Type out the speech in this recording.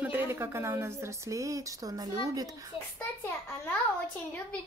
Смотрели, как она у нас взрослеет, что она любит. Кстати, она очень любит.